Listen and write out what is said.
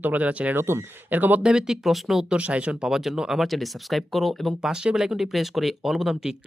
তোমরা যারা চ্যানেলে নতুন, এরকম অধ্যায়ভিত্তিক প্রশ্ন উত্তর সাজেশন পাওয়ার জন্য আমার চ্যানেলটি সাবস্ক্রাইব করো এবং পাশের বেল আইকনটি প্রেস করে অল বোতামটি।